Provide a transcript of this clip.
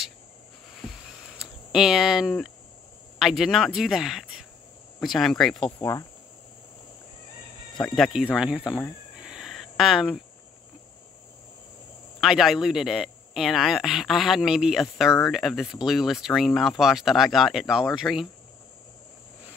And I did not do that, which I'm grateful for. Sorry, duckies around here somewhere. I diluted it, and I had maybe a third of this blue Listerine mouthwash that I got at Dollar Tree.